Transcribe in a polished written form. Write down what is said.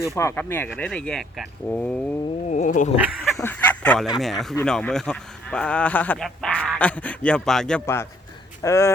พ่อกับแม่ก็เลยได้แยกกัน โอ้ พ่อและแม่พี่น้องเมื่อปาด อย่าปาก อย่าปากอย่าปาก เอ